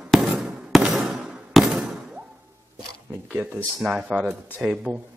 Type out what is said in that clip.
Let me get this knife out of the table.